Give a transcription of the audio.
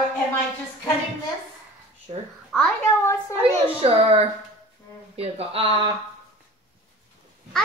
Am I just cutting this? Sure. I don't want Are you sure? You go, ah.